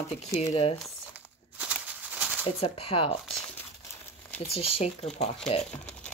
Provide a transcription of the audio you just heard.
The cutest. It's a pouch. It's a shaker pocket.